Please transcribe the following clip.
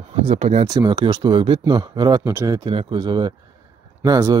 Zapadnjacima, dakle još to uvek bitno, verovatno činiti neko iz ove nazovi.